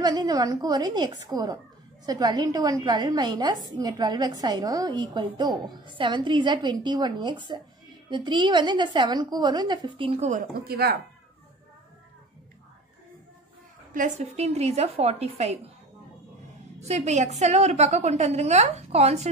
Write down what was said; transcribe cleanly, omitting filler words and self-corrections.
வந்து இந்த 1க்கும் வரும், இந்த எக்ஸ்க்கு வரும். So 12 into 1 12 minus இங்கே 12x ஆயிரும், equal to 7 3 are 21x. இந்த 3 வந்து இந்த 7க்கும் வரும், இந்த 15க்கும் வரும், ஓகேவா? Plus 15 3 are 45. So இப்போ எக்ஸ் எல்லாம் ஒரு பக்கம் கொண்டு வந்துருங்க, கான்ஸ்டன்ட்.